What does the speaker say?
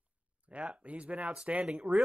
Yeah, he's been outstanding.